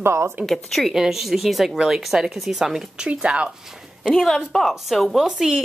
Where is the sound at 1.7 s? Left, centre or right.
Centre.